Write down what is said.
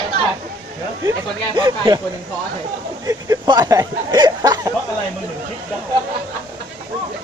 ไอคนแรกเพราะใครคนหนึ่งเพราะอะไร เพราะอะไร เพราะอะไรมึงถึงคิดได้